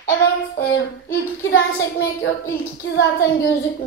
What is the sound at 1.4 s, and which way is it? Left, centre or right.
A woman's voice, left.